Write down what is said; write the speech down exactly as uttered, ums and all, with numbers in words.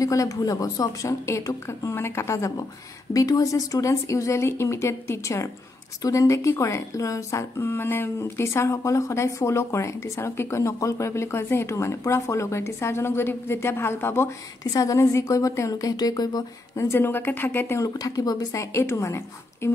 ক'লে ভুল হ'ব। চ' অপশ্যন এটো মানে কাটা যাব। বিটো হৈছে students usually imitate teacher. ষ্টুডেণ্টে কি কৰে? মানে টিচাৰসকলক সদায় ফ'ল' কৰে। টিচাৰক কি কয়? নকল কৰে বুলি কয় যে, সেইটো মানে পূৰা ফ'ল' কৰে। টিচাৰজনক যদি যেতিয়া ভাল পাব, টিচাৰজনে যি কৰিব তেওঁলোকে সেইটোৱে কৰিব, যেনেকুৱাকৈ থাকে তেওঁলোকো থাকিব বিচাৰে, এইটো মানে।